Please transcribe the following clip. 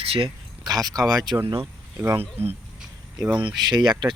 ঘাস খাওয়ার জন্য এবং সেই একটা।